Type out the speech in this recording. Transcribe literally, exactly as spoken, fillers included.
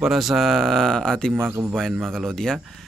Para sa ating mga kababayan, mga kalodi, ha.